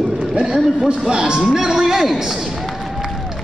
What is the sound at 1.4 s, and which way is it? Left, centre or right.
Speech, centre.